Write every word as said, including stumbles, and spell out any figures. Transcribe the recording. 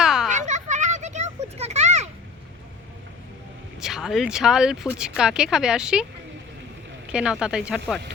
ঝাল ঝাল ফুচকা কে খাবে? আসি, খেয়ে নাও তাড়াতাড়ি ঝটপট।